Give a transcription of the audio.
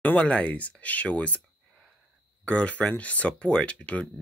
Noah Lyles shows girlfriend support.